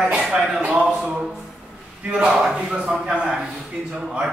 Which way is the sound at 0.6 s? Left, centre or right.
Right.